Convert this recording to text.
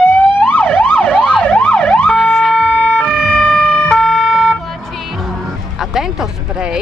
A tento sprej.